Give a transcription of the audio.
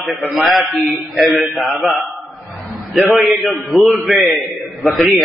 से फरमाया कि ऐ मेरे सहाबा, देखो ये जो घूर पे बकरी।